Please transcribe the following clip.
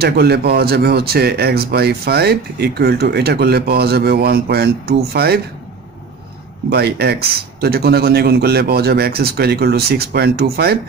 এটা করলে পাওয়া যাবে হচ্ছে x by 5 equal to, এটা করলে পাওয়া যাবে 1.25 by x। তো এটা কোনাকুনি গুণ করলে পাওয়া যাবে x square equal to 6.25।